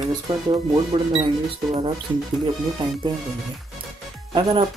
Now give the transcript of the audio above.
उसके बाद जब आप मोड बटन दबाएंगे उसके बाद आप सिंपली अपने टाइम पे आ जाएंगे। अगर आप।